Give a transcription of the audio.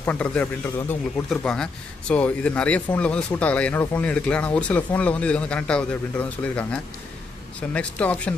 பண்ணுறது அப்படின்றது வந்து உங்களுக்கு கொடுத்துருப்பாங்க. ஸோ இது நிறைய ஃபோனில் வந்து சூட் ஆகலை, என்னோடய ஃபோன்லையும் எடுக்கல. ஆனால் ஒரு சில ஃபோனில் வந்து இது வந்து கனெக்ட் ஆகுது அப்படின்றது வந்து சொல்லியிருக்காங்க. So next option.